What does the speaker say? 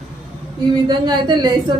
ఈ విధంగా అయితే లేస్.